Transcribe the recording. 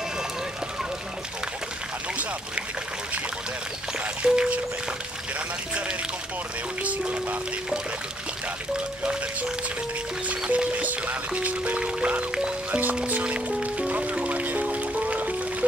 Hanno usato le tecnologie moderne di immagini del cervello per analizzare e ricomporre ogni singola parte in un modello digitale con la più alta risoluzione tridimensionale del cervello umano, con una risoluzione proprio come avviene con Google Earth.